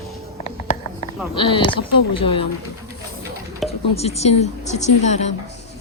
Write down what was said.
네, 잡숴보셔요, 한번. 조금 지친 사람.